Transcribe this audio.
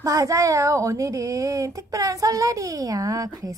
맞아요. 오늘은 특별한 설날이에요. 그래서.